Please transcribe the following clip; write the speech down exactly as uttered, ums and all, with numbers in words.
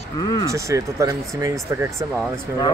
Mm. Češi, to tady musíme jíst tak, jak se má, nesmíme.